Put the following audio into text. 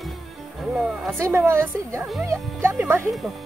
No, así me va a decir, ya me imagino.